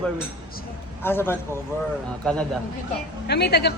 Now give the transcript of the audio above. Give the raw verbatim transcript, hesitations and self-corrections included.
Ah, sa Vancouver. Ah, Canada. Kami taga.